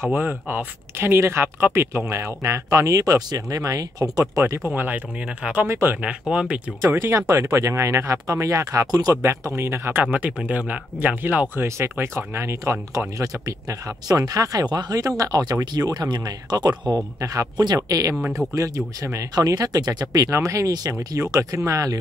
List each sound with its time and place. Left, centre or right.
0.1 s speech: right
4.7 s speech: right
5.7 s speech: right
6.0 s speech: centre
6.8 s speech: right
10.1 s speech: right
15.6 s speech: right
20.2 s speech: right
21.2 s speech: right